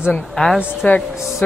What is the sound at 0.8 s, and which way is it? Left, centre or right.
Speech, left.